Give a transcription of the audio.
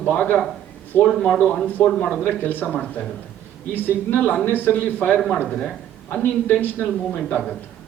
ಭಾಗ ಫೋಲ್ಡ್ ಮಾಡು, ಅನ್ಫೋಲ್ಡ್ ಮಾಡಿದ್ರೆ ಕೆಲಸ ಮಾಡ್ತಾ ಇರುತ್ತೆ. ಈ signal unnecessarily fire ಮಾಡಿದ್ರೆ ಅನ್ಇಂಟೆನ್ಷನಲ್ ಮೂವ್ಮೆಂಟ್ ಆಗುತ್ತೆ.